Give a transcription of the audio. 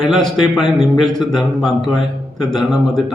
पहिला स्टेप आहे, निंबेलचं धरण बांधतो आहे, त्या धरणामध्ये.